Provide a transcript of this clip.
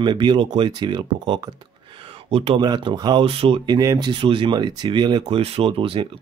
Bilo koji civil pokokati. U tom ratnom haosu i Nemci su uzimali civile koji su